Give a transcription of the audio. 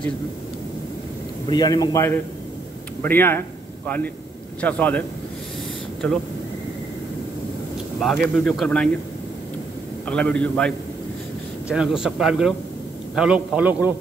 चीज़ बिरयानी मंगवाए थे, बढ़िया है, खाने अच्छा स्वाद है। चलो आगे वीडियो कल बनाएंगे अगला video. Bye. Channel को सब्सक्राइब करो, फॉलो करो।